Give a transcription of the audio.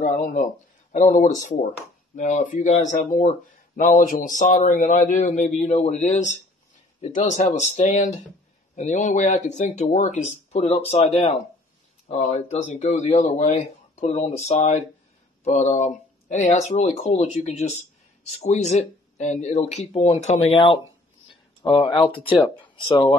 I don't know. I don't know what it's for. Now, if you guys have more knowledge on soldering than I do, maybe you know what it is. It does have a stand, and the only way I could think to work is put it upside down. It doesn't go the other way. Put it on the side. But anyhow, it's really cool that you can just squeeze it and it'll keep on coming out the tip. So.